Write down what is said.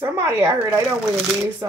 Somebody out here, they don't went and did something.